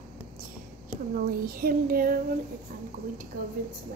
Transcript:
So I'm going to lay him down and I'm going to go rinse my